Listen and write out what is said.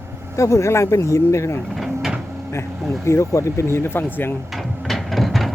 ก็พื้นข้างล่างเป็นหินเลยพี่น้อง นะมองที่เราขวดนี่เป็นหินนะฟังเสียง